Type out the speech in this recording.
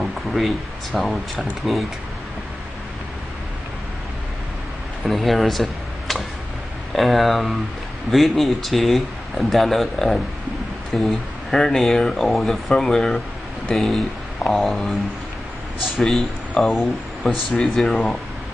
Green. So try to click, and here is it. We need to download the kernel or the firmware, the 30 30.